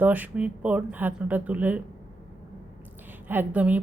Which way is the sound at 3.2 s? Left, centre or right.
Centre.